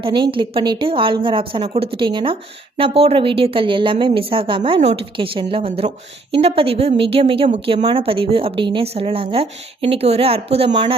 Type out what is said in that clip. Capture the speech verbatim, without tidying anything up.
பட்டனையும் கிளிக் பண்ணிவிட்டு ஆளுங்கிற ஆப்ஷனை கொடுத்துட்டிங்கன்னா நான் போடுற வீடியோக்கள் எல்லாமே மிஸ் ஆகாமல் நோட்டிஃபிகேஷனில் வந்துடும். இந்த பதிவு மிக மிக முக்கியமான பதிவு அப்படின்னே சொல்லலாங்க. இன்றைக்கி ஒரு அற்புதமான